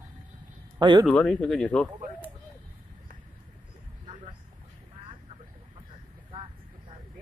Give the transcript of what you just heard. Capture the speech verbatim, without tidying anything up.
Ayo duluan nih, saya nyusul.